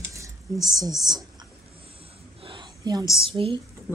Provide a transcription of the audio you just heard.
And this is the ensuite.